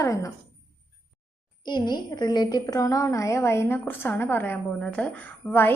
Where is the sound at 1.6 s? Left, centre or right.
Left.